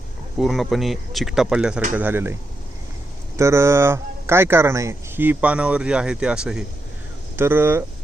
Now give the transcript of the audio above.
पूर्णपणे चिकटा पडल्यासारखं झालेलं आहे. तर काय कारण आहे ही पानावर जे आहे ते असं हे? तर.